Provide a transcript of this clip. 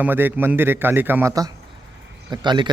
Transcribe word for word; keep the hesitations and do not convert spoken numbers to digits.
मध्ये एक मंदिर आहे कालिका माता. तर कालिका.